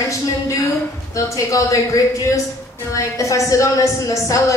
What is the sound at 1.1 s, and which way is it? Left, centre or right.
Speech, left.